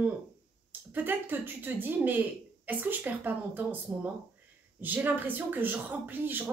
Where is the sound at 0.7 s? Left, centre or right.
Right.